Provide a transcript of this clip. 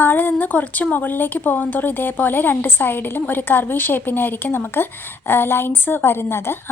താഴെ നിന്ന് കുറച്ച് മുകളിലേക്ക് പോകുന്തോറും ഇതേപോലെ രണ്ട് സൈഡിലും ഒരു കർവി ഷേപ്പിനായിരിക്കും നമുക്ക് ലൈൻസ് വരുന്നത്.